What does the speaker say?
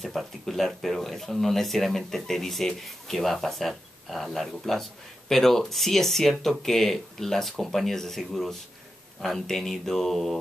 Particular, pero eso no necesariamente te dice que va a pasar a largo plazo. Pero sí es cierto que las compañías de seguros han tenido